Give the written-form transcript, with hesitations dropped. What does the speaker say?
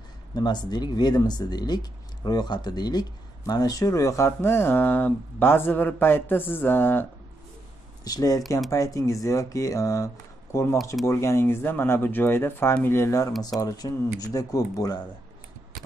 Nimasi deylik, ведомости deylik, ro'yxati deylik. Mana shu ro'yxatni ba'zi bir paytda siz ishlayotgan paytingizda yoki ko'rmoqchi bo'lganingizda mana bu joyda familiyalar misol uchun juda ko'p bo'ladi.